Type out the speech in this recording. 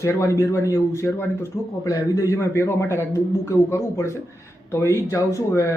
શેરવાની બેરવાની એવું, શેરવાની તો શું, આપણે વિદેશમાં પહેરવા માટે કાંઈક બુક બુક એવું કરવું પડશે. તો હવે એ જ જાઉં છું હવે.